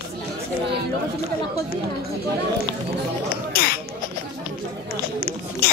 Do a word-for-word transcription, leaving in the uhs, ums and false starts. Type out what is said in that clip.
Luego se meten las cocinas y por ahí.